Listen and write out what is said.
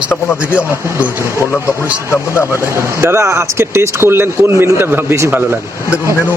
ব্যবস্থাপনা দেখে আমার খুব হয়েছিল, করলাম তখনই সিদ্ধান্ত নিয়ে আমরা এটা এখানে। দাদা, আজকে টেস্ট করলেন, কোন মেনুটা বেশি ভালো লাগে? দেখুন, মেনু।